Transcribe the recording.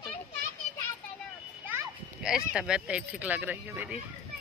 Guys तबीयत नहीं ठीक लग रही है मेरी।